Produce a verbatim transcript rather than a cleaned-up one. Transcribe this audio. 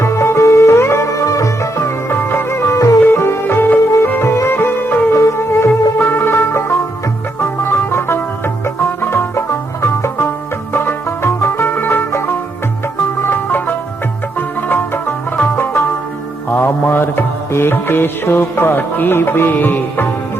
আমার একেশ পাকিবে।